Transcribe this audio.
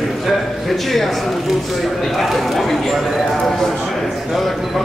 De ce ia să mă duc să-i?